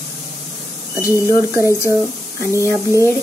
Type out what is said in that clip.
Reload करायचं आणि हा ब्लेड.